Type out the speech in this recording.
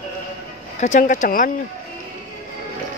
Kacang-kacangan.